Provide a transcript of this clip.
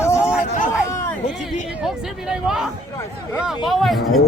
60 วิ 60 วิได้บ่ เออ บ่ไว้